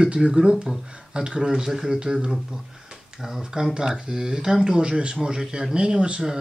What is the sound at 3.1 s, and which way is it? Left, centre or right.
Speech, centre.